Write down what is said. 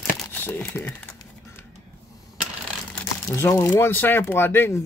Let's see here. There's only one sample I didn't